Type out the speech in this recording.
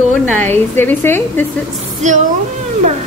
So nice. Devi say this is so.